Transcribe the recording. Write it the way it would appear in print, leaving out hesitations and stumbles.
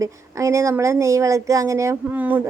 അങ്ങനെ നമ്മൾ നെയ് വിളക്ക് അങ്ങനെ.